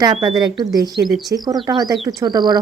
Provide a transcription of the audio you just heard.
আপনাদের একটু দেখিয়ে দিচ্ছি। কোনোটা হয়তো একটু ছোট বড়।